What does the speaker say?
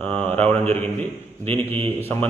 రావడం జరిగింది. దీనికి సంబంధించి.